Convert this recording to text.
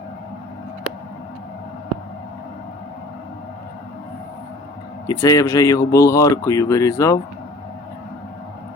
І це я вже його болгаркою вирізав.